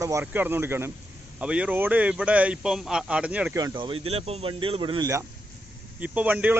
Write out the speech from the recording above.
Work നടന്നുകൊണ്ടിരിക്കുകയാണ്. അപ്പോൾ ഈ റോഡ് ഇവിടെ ഇപ്പം അടഞ്ഞു കിടക്കുകയാണ് കേട്ടോ. അപ്പോൾ ഇതിലിപ്പം വണ്ടികൾ വിടുന്നില്ല. ഇപ്പോൾ വണ്ടികൾ.